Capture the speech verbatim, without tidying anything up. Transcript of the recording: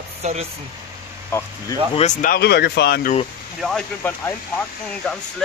Zerrissen. Ach, wie, ja. Wo bist du denn da rüber gefahren, du? Ja, ich bin beim Einparken ganz schlecht.